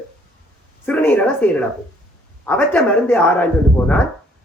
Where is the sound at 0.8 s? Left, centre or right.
Centre.